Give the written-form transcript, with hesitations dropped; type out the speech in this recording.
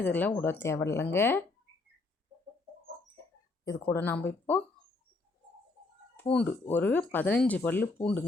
இதில் விட தேவையில்லைங்க. இது கூட நாம் இப்போது பூண்டு ஒரு 15 பல் பூண்டுங்க.